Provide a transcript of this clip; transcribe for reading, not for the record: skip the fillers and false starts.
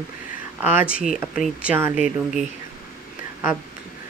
आज ही अपनी जान ले लूँगी। अब।